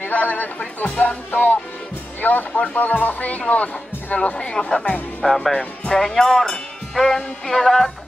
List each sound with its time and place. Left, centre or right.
0.0 s speech: left
2.2 s speech: left
4.6 s speech: centre
5.2 s music: centre
5.9 s speech: centre
7.4 s music: centre